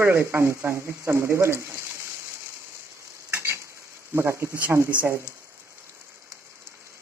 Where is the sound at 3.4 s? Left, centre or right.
Right.